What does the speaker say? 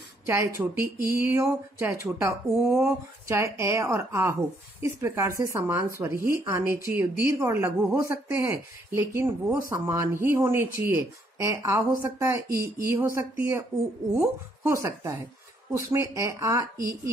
चाहे छोटी ई हो, चाहे छोटा ऊ हो, चाहे ए और आ हो, इस प्रकार से समान स्वर ही आने चाहिए। दीर्घ और लघु हो सकते हैं लेकिन वो समान ही होने चाहिए। ए आ हो सकता है, ई ई हो सकती है, उ ऊ हो सकता है। उसमें ए आ ई।